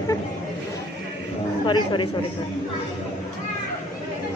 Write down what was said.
Sorry, sorry, sorry, sorry.